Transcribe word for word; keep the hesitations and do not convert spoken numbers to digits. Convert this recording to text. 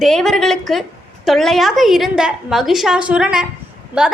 தேவர்களுக்கு தொல்லையாக இருந்த மகிஷாசுரனை.